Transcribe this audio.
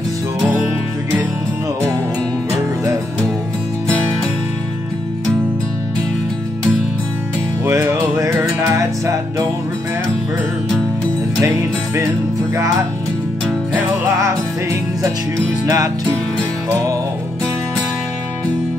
Soldier getting over that war. Well, there are nights I don't remember, and pain that's been forgotten, and a lot of things I choose not to recall.